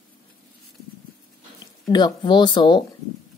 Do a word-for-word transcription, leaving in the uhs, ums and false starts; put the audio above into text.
Được vô số.